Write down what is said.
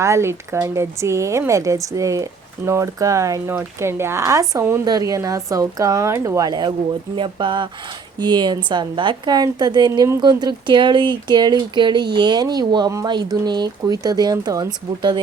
ಇಟ್ಕೊಂಡು ಅಜ್ಜಿ ಮೇಲೆ ಅಜ್ಜಿ ನೋಡ್ಕೊಂಡು ನೋಡ್ಕೊಂಡು ಆ ಸೌಂದರ್ಯನ ಸವ್ಕೊಂಡು ಒಳಗೆ ಹೋದ್ನಪ್ಪ. ಏನು ಚಂದ ಕಾಣ್ತದೆ. ನಿಮ್ಗಂತೂ ಕೇಳಿ ಕೇಳಿ ಕೇಳಿ ಏನು ಇವು ಅಮ್ಮ ಇದನ್ನೇ ಕುಯ್ತದೆ ಅಂತ ಅನ್ಸ್ಬಿಟ್ಟದೆ.